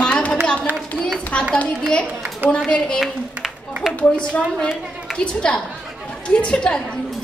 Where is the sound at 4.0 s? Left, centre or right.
Left.